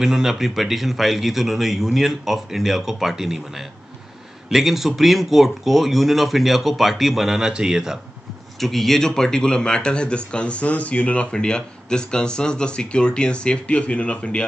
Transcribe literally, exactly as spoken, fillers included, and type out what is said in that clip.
इन्होंने अपनी petition file की तो उन्होंने यूनियन ऑफ इंडिया को पार्टी नहीं बनाया, लेकिन सुप्रीम कोर्ट को यूनियन ऑफ इंडिया को पार्टी बनाना चाहिए था, क्योंकि ये जो पर्टिकुलर मैटर है, this concerns Union of India, this concerns the security and safety of Union of India.